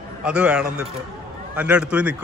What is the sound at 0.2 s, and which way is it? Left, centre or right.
A man's voice, centre.